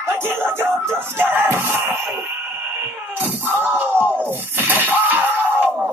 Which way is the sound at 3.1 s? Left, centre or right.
Right.